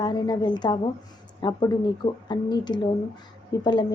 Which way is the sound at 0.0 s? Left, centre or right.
Centre.